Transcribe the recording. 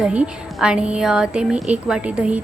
दही आणि ते मी एक वाटी दही.